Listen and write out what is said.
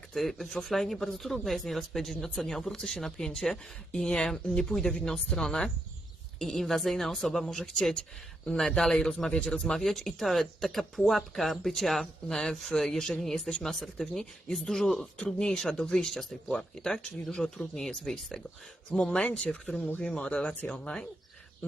W offline bardzo trudno jest nieraz powiedzieć, no co, nie obrócę się na pięcie i nie pójdę w inną stronę. I inwazyjna osoba może chcieć dalej rozmawiać, rozmawiać i ta taka pułapka bycia, jeżeli nie jesteśmy asertywni, jest dużo trudniejsza do wyjścia z tej pułapki, tak? Czyli dużo trudniej jest wyjść z tego. W momencie, w którym mówimy o relacji online,